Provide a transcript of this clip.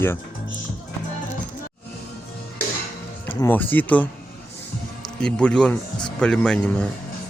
Мохіто і бульйон з пельменями.